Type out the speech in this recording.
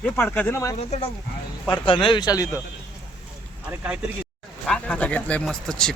हे फडका दे ना माय. पडका नाही विशाल इथं. अरे काहीतरी घे. आता घेतलंय मस्त.